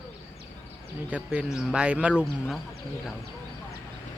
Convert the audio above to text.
นี่จะเป็นใบมะรุมเนาะนี่เรา